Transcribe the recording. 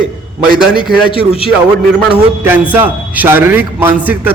मैदानी खेळाची रुची, आवड निर्माण होत त्यांचा शारीरिक, मानसिक.